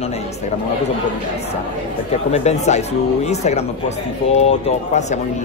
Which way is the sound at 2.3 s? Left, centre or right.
Left.